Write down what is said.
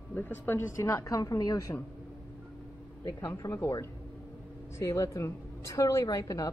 Loofah sponges do not come from the ocean. They come from a gourd. So you let them totally ripen up.